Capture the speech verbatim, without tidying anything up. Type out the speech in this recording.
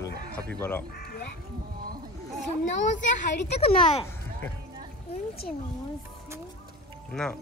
カピバラ。そんな温泉入りたくない。うんちの温泉。な。